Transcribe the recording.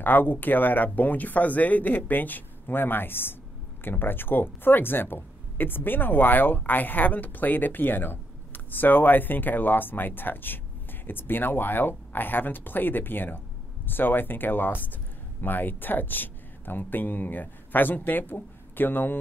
Algo que ela era bom de fazer e de repente não é mais, porque não praticou. For example, it's been a while I haven't played the piano, so I think I lost my touch. It's been a while I haven't played the piano, so I think I lost my touch. Então faz um tempo que eu não